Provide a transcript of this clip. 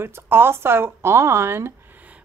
It's also on.